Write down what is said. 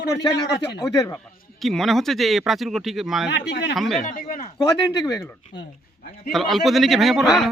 করছে না করছে ওদের ব্যাপার। কি মনে হচ্ছে যে এই প্রাচীরগুলো ঠিক মানে থামবে? কদিন টিকবে এগুলো? তাহলে অল্প দিনে কি ভেঙে পড়বে?